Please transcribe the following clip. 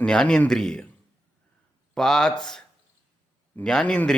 ज्ञानेंद्रिय. पाच ज्ञानेंद्रिय.